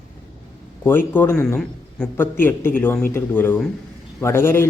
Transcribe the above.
കോഴിക്കോട് നിന്നും 38 കിലോമീറ്റർ ദൂരവും വടകരയിൽ.